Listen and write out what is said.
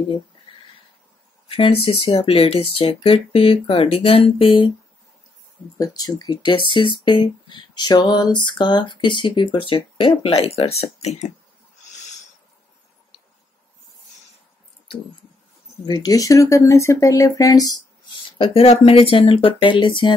ये फ्रेंड्स, इसे आप लेडीज जैकेट पे, कार्डिगन पे, बच्चों की ड्रेसेस पे, शॉल, स्कार्फ, किसी भी प्रोजेक्ट पे अप्लाई कर सकते हैं। तो वीडियो शुरू करने से पहले फ्रेंड्स, अगर आप मेरे चैनल पर पहले से हैं।